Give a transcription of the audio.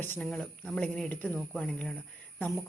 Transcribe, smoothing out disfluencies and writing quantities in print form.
പ്രശ്നങ്ങളും നമ്മളിങ്ങനെ എടുത്തു നോക്കുകയാണെങ്കിലാണ് നമുക്ക്.